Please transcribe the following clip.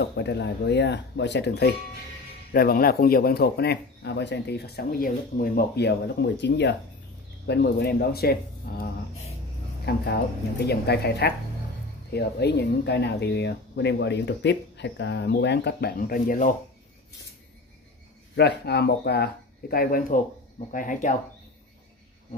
Quay trở lại với Bonsai Trường Thi. Rồi vẫn là khung giờ quen thuộc của anh em. Bonsai Trường Thi phát sóng video lúc 11 giờ và lúc 19 giờ. Bên 10 anh em đón xem, tham khảo những cái dòng cây khai thác. Thì hợp ý những cây nào thì bên em gọi điện trực tiếp hoặc mua bán kết bạn trên Zalo. Rồi một cái cây quen thuộc, một cây hải châu.